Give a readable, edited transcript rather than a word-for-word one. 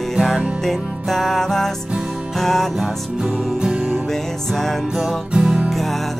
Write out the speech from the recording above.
Eran tentadas a las nubes ando cada.